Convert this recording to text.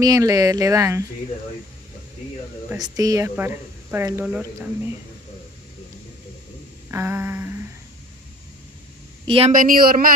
Le dan. Sí, le doy pastillas, le doy pastillas para el dolor también. Ah. ¿Y han venido hermanos?